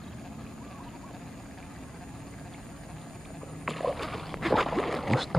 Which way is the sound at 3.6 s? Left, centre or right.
Centre.